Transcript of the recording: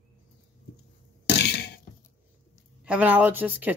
Heavenologist Kitchen.